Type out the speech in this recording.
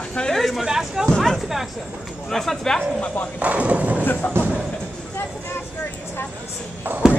There's Tabasco. I have Tabasco. That's not Tabasco in my pocket. Is that Tabasco or you just happen to see me?